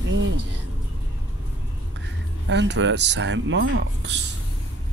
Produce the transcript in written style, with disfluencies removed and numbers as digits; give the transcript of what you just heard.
And we're at St. Mark's.